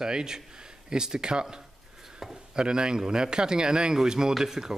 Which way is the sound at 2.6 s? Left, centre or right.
Right.